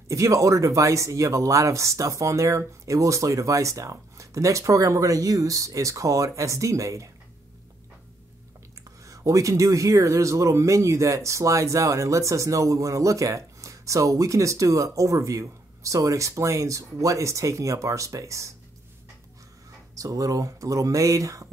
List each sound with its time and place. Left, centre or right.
0.1 s a man's voice: right
9.0 s a man's voice: right
20.0 s speech: right